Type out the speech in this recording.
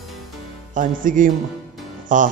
ഹൻസികയും.